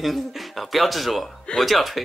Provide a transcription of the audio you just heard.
啊，不要制止我，我就要吹。